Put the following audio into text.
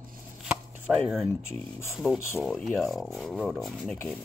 Fire Energy, Floatzel, Yell, Rotom, Nickit,